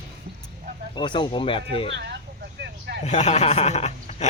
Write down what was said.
โอ้ทรงผมแบบเท่